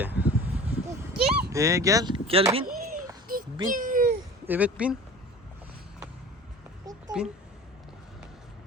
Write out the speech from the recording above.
Gel. Gel bin. Bin. Evet, bin. Bin.